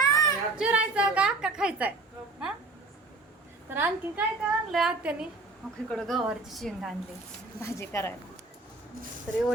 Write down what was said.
चिरायचा का अक्का खायचाय? हा, तर आणखी काय काय आणलंय आत्यानी? मग इकडं गवारची शेंग आणली भाजी करायला. तर एवढं.